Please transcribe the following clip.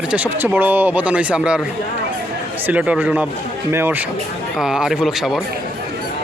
এর চেয়ে সবচেয়ে বড় অবদান হয়েছে আমরার সিলেটর জনাব মেয়র আরিফুল হক সাবর।